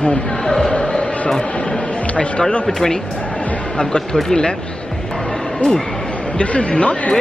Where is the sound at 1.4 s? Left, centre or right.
Left.